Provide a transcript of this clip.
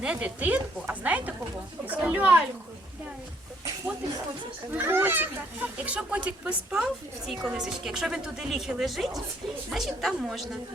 Не дитинку, а знаєте кого? Ляльку. Котика. Котика. Якщо котик поспав в цій колисочці, якщо він туди ліг і лежить, значить, там можна.